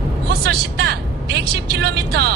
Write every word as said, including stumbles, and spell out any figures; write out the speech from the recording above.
호솔 식당 백십 킬로미터.